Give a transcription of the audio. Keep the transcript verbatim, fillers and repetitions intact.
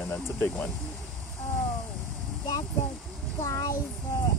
And that's a big one. Oh, that's a geyser.